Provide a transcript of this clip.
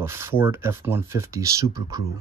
A Ford F-150 Supercrew.